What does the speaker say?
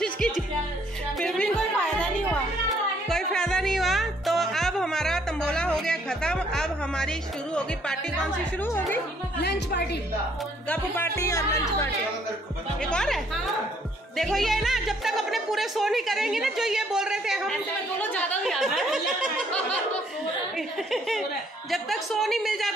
की थी, फिर भी कोई फायदा नहीं हुआ, कोई फायदा नहीं हुआ। तो अब हमारा तंबोला हो गया खत्म। अब हमारी शुरू होगी पार्टी। कौन सी शुरू होगी? लंच पार्टी, गप पार्टी और लंच पार्टी। एक और है। देखो ये ना, जब तक अपने पूरे शो नहीं करेंगे ना, जो ये बोल रहे थे हम, बोलो ज्यादा भी आता है। जब तक शो नहीं मिल जाता।